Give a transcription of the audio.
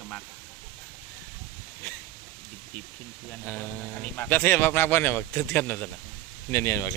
มัก ดิบๆเทือนๆอันนี้มัก ประเทศว่านักว่าเนี่ยบักเทือนๆนั่นน่ะเนี่ยบัก